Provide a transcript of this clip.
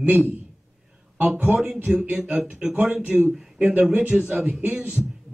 Me, according to in the riches of his.